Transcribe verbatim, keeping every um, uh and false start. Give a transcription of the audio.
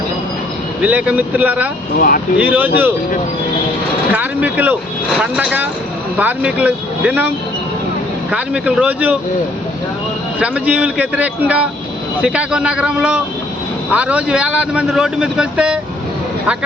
విలేక మిత్రులారా, ఈరోజు కార్మికులు పండగ, కార్మికుల దినం, కార్మికుల రోజు. శ్రమజీవులకు వ్యతిరేకంగా చికాగో నగరంలో ఆ రోజు వేలాది మంది రోడ్డు మీదకి వస్తే అక్కడ.